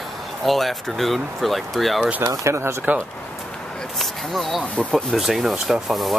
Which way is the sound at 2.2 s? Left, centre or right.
Right.